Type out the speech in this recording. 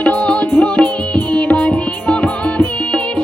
ধ্বনি বাজে।